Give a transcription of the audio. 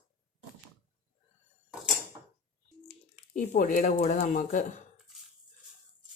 ഈ പൊടിയുടെ കൂടെ നമുക്ക്